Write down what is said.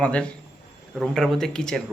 আমাদের রুমটার মধ্যে কিচেন।